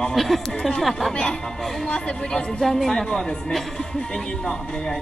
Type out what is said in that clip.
ごめん、思わせぶりを。残念な。最後はですね、ペンギンの触れ合い。